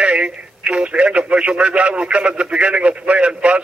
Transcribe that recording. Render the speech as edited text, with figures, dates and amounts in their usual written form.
Towards the end of May. So maybe I will come at the beginning of May and pass.